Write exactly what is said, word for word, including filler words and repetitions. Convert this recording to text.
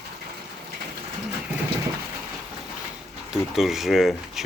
Тут уже.